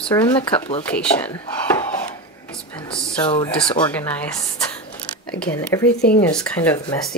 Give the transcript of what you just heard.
Are in the cup location. It's been so disorganized. Again, everything is kind of messy.